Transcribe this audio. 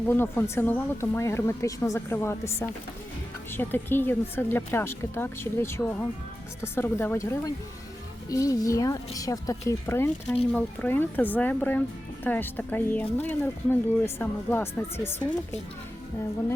Воно функціонувало, то має герметично закриватися. Ще такі є, ну це для пляшки, так? Чи для чого? 149 гривень. І є ще в такий принт, Animal print, зебри, теж така є. Ну, я не рекомендую саме власне ці сумки. Вони